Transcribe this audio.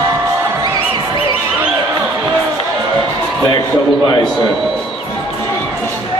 Back double bicep.